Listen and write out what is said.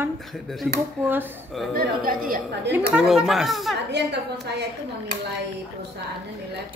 Dari Kukus. Tiga aja ya. Pulau Mas. Tadi yang telepon saya itu menilai perusahaannya, nilai.